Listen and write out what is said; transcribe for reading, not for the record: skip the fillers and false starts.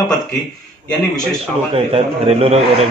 पत्की यांनी विशेष लोक येत आहेत. रेल्वे.